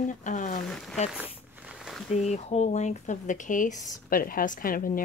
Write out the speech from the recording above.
That's the whole length of the case, but it has kind of a